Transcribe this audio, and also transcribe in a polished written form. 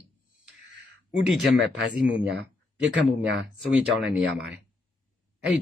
ဦးတည်ချက်မဲ့ဖမ်းဆီးမှုများ ပစ်ခတ်မှုများ စိုးရိမ်ကြောက်လန့်နေရပါတယ်။ အဲ့ဒီ